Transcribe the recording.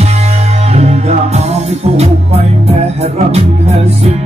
Nda ami po pai me heram he.